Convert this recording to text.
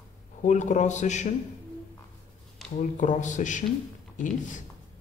Whole cross section is.